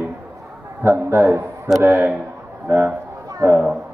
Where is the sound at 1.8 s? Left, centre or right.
Right.